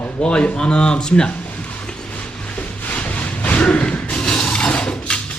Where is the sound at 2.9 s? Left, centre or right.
Left.